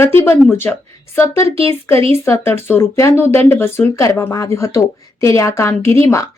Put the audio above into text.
પ્રતિબંધ મુજબ 17 કેસ કરી 1700 રૂપિયાનો દંડ વસૂલ કરવામાં આવ્યો હતો. ત્યારે આ કામગીરીમાં